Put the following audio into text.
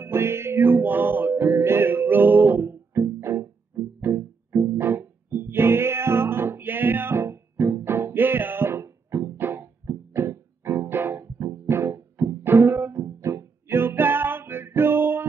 Way you want to let it roll. Yeah, yeah, yeah. You got me doing.